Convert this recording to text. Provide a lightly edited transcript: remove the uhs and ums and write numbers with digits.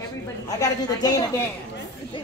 I gotta do the Dana dance.